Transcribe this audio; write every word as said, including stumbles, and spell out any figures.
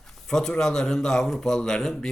Faturalarında Avrupalıların bir